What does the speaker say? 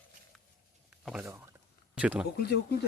আমার দাও, আমার দাও। না। খুলছে, খুলছে।